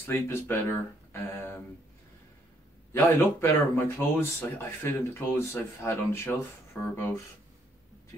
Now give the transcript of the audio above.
Sleep is better. Yeah, I look better in my clothes. I fit into clothes I've had on the shelf for about,